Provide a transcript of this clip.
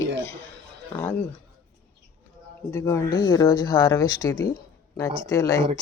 ఆగు. ఇదిగోండి ఈరోజు హార్వెస్ట్ ఇది. నచ్చితే లైక్.